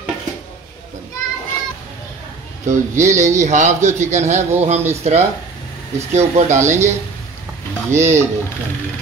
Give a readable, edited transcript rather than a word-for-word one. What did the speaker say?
तो ये लेंगी हाफ जो चिकन है वो हम इस तरह इसके ऊपर डालेंगे। ये देखें जी।